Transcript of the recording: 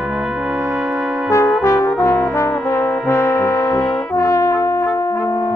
(no speech)